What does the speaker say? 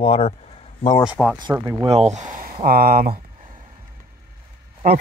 Water. Lower spots certainly will.